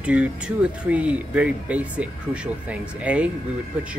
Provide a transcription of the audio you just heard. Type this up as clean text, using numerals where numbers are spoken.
Do two or three very basic crucial things. A, we would put you